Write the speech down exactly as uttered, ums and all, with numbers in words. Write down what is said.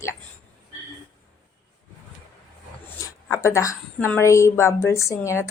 അപ്പോൾ ദാ നമ്മുടെ ഈ ബബിൾസ് ഇങ്ങനെ.